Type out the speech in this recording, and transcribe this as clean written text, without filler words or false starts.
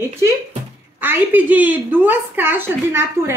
Aí pedi duas caixas de Naturel.